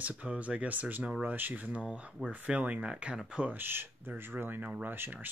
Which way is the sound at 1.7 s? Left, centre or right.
Centre.